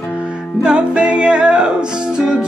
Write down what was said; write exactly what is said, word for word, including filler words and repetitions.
Nothing else to